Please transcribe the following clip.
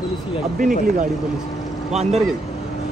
अब भी निकली गाड़ी पुलिस, वो अंदर गई।